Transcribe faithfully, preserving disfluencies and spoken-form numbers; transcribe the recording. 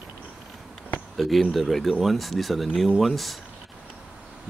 Again, the ragged ones. These are the new ones.